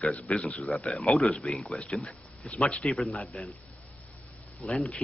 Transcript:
Business without their motives being questioned. It's much deeper than that, Ben. Len.